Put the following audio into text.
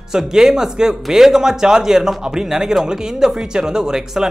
So கேமர்ஸ்க்கு வேகமாக charge ஏறணும் அப்படின்னு நினைக்கிறவங்களுக்கு இந்த ஃபீச்சர் வந்து ஒரு எக்ஸலண்ட்.